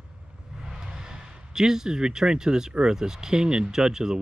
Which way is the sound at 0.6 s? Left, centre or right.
Centre.